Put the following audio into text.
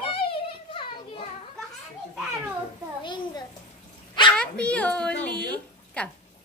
Happy Holi. Come.